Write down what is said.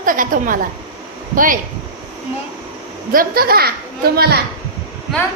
का तुम्हाला? होय. मग. जमतं का तुम्हाला? मग.